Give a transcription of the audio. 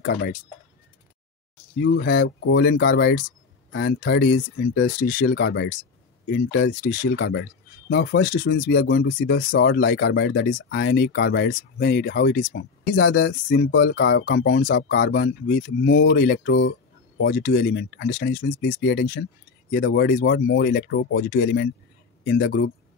Carbides. You have covalent carbides, and third is interstitial carbides. Interstitial carbides. Now first students, we are going to see the salt-like carbide, that is ionic carbides, how it is formed. These are the simple compounds of carbon with more electropositive element. Understanding students, please pay attention. Here the word is what? More electropositive element in the group.